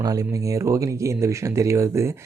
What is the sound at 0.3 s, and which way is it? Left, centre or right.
Speech, right.